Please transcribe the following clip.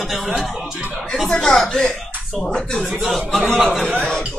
レンタカーで。